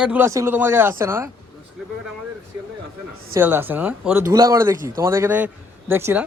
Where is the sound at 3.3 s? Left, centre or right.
Centre.